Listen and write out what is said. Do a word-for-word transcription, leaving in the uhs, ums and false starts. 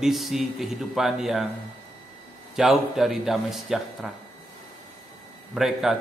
Kondisi kehidupan yang jauh dari damai sejahtera. Mereka